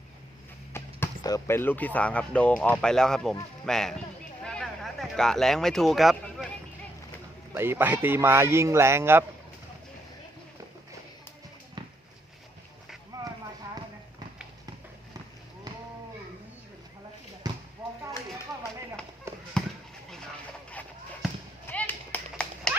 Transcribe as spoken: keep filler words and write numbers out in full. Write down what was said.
เสิร์ฟเป็นลูกที่สามครับโด่งออกไปแล้วครับผมแม่ กะแรงไม่ถูกครับ ตีไปตีมายิงแรงครับ